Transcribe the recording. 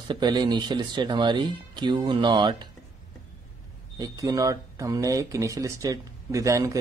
सबसे पहले initial state हमारी Q0, एक Q0 हमने एक initial state design.